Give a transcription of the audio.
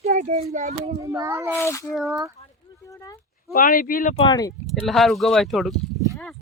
પાણી પી લે પાણી, એટલે સારું ગવાય થોડુંક.